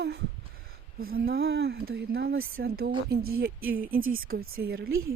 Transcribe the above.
Вона доєдналася до індійської цієї релігії.